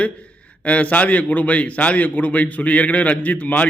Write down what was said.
சாதிய கொடுமை, சாதிய கொடுமைன்னு சொல்லி ஏற்கனவே ரஞ்சித் மாறி.